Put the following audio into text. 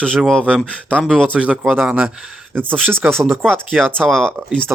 Żyłowym, tam było coś dokładane, więc to wszystko są dokładki, a cała instalacja.